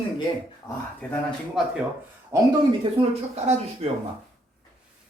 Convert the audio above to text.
게 대단하신 것 같아요. 엉덩이 밑에 손을 쭉 깔아주시고요, 엄마.